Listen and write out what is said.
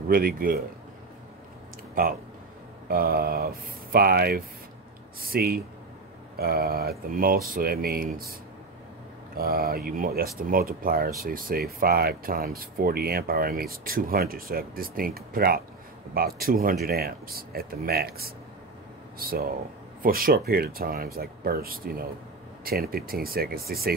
Really good. About 5C at the most. So that means that's the multiplier. So you say 5 times 40 amp hour, that means 200. So this thing could put out about 200 amps at the max. So for a short period of times, like burst, you know, 10 to 15 seconds. They say.